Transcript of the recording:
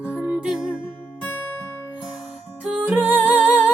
한들. 돌아.